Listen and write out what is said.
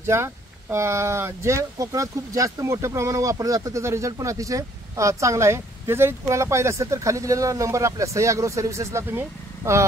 जे कोकणात खूप जास्त मोठ्या प्रमाणात वापरलं जातं, त्याचा रिझल्ट पण अतिशय चांगला आहे. ते जरी कुणाला पाहिलं असेल तर खाली दिलेला नंबर आपल्या सई अग्रो सर्व्हिसेसला तुम्ही.